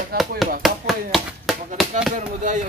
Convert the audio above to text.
Kapoy ba? Kapoy niya. Makarecover mo dayon.